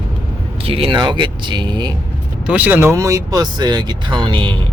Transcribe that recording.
길이 나오겠지. 도시가 너무 이뻤어요, 여기 타운이.